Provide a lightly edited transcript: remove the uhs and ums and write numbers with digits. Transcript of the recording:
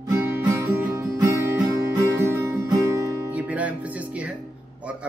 ये बिना एम्फेसिस के है। और।